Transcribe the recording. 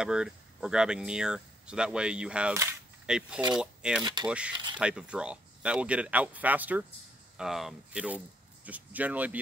Or grabbing near, so that way you have a pull and push type of draw. That will get it out faster. It'll just generally be